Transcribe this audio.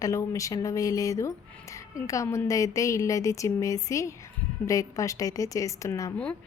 బట్టలు మిషన్లో వేయలేదు. ఇంకా ముందైతే ఇల్లు అది చిమ్మేసి బ్రేక్ఫాస్ట్ అయితే చేస్తున్నాము.